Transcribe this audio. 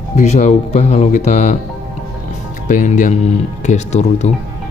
Bisa ubah kalau kita pengen yang gestur itu.